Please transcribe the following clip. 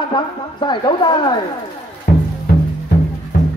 Thắng giải đấu tài.